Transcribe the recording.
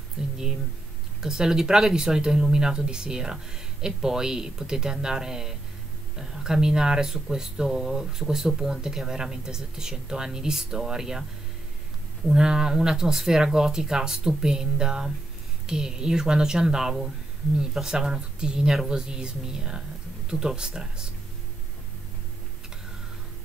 Quindi il Castello di Praga è di solito illuminato di sera e poi potete andare a camminare su questo ponte che ha veramente 700 anni di storia, un'atmosfera gotica stupenda che io quando ci andavo mi passavano tutti i nervosismi, tutto lo stress.